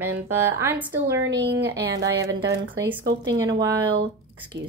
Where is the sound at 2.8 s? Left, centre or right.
Centre.